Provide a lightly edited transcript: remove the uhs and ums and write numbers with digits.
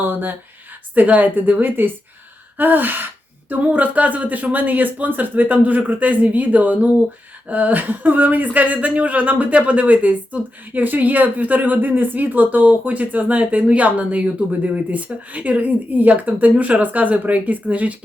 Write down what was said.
Не встигаєте дивитись. Ах, тому розказувати, що в мене є спонсорство і там дуже крутезні відео. Ну, ви мені скажете: "Танюша, нам би те подивитись". Тут, якщо є 1,5 години світло, то хочеться, знаєте, ну явно не ютуби дивитися. І як там Танюша розказує про якісь книжечки.